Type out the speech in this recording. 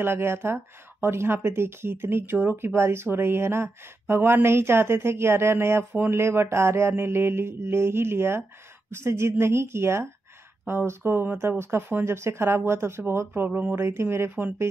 चला गया था। और यहाँ पे देखिए इतनी ज़ोरों की बारिश हो रही है ना, भगवान नहीं चाहते थे कि आर्या नया फ़ोन ले, बट आर्या ने ले ही लिया, उसने जिद नहीं किया। उसको मतलब उसका फ़ोन जब से ख़राब हुआ तब से बहुत प्रॉब्लम हो रही थी मेरे फ़ोन पे।